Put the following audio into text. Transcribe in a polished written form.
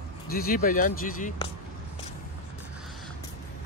जी जी भाईजान, जी जी।